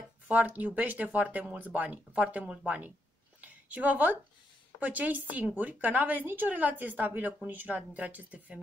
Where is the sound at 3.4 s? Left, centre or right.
Right.